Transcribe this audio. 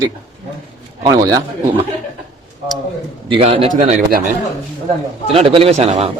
ကောင်းတယ်ပေါ့ဗျာ။ဥပမာဒီကနဲ့ထူးတဲ့နိုင်တွေပြမယ်ကျွန်တော်တကွက်လေးပဲဆန်တာပါ။